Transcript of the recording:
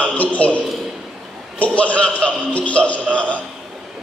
ทุกคน ทุกวัฒนธรรมทุกศาสนา